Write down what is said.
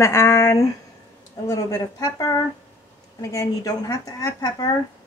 I'm going to add a little bit of pepper. And again, you don't have to add pepper.